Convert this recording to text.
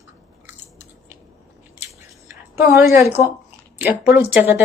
ഇപ്പൊ നിങ്ങൾ വിചാരിക്കും എപ്പോഴും ഉച്ചക്കത്തെ.